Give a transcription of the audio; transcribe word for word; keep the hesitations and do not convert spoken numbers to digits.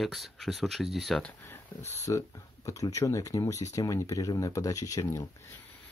X шестьсот шестьдесят с подключенной к нему системой непрерывной подачи чернил.